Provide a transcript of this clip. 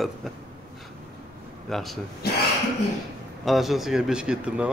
Yaxshi. Ana shunisiga 5 ketdim.